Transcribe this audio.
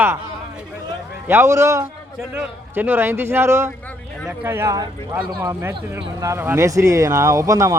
Yeah ఊరు? చెన్నూరు. ఏం తీసినారు? లెక్క వాళ్ళు మా మేస్త్రీలు ఉన్నారు. మేస్త్రి ఒప్పందమా?